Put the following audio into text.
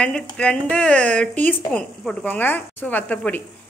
2 teaspoon போட்டுக்கோங்க. So வத்தப்பொடி.